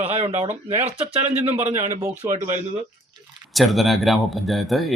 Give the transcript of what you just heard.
സഹായം ഉണ്ടാവണം. നേർച്ച ചലഞ്ച് എന്നും പറഞ്ഞാണ് ബോക്സുമായിട്ട് വരുന്നത്. ചെറുതന ഗ്രാമപഞ്ചായത്ത്.